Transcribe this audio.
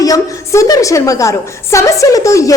ఎం సుందర శర్మ గారు. సమస్యలతో.